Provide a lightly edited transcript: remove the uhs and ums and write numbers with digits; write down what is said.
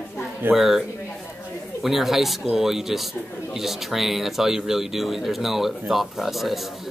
Where when you're in high school, you just train. That's all you really do. There's no thought process.